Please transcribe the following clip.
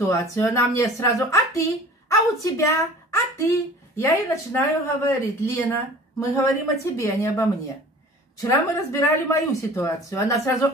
Она мне сразу: а ты, а у тебя, а ты. Я ей начинаю говорить: Лена, мы говорим о тебе, а не обо мне. Вчера мы разбирали мою ситуацию. Она сразу: